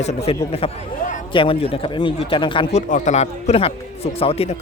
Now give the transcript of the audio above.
สดใน Facebook นะครับ แจ้งวันหยุดนะครับมีอยู่จันทร์อังคารพุธออกตลาดพฤหัสศุกร์เสาร์อาทิตย์นะ